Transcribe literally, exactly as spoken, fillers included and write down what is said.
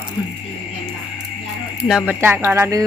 ตีกันว่ะยาโลด เราบ่จักว่าเราดื้อ